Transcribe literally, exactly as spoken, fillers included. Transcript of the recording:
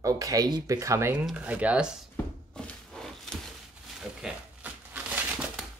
Okay, becoming, I guess. Okay.